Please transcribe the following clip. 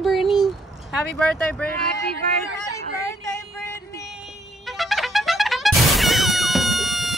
Brittany. Happy birthday, Brittany. Happy birthday, Brittany.